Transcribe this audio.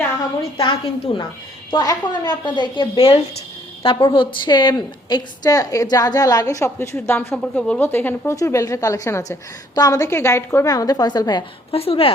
আহামরি তা কিন্তু না। তো এখন আমি আপনাদেরকে বেল্ট, তারপর হচ্ছে এক্সট্রা যা যা লাগে সব কিছুর দাম সম্পর্কে বলবো। তো এখানে প্রচুর বেল্টের কালেকশন আছে। তো আমাদেরকে গাইড করবে আমাদের ফয়সাল ভাইয়া। ফয়সাল ভাইয়া।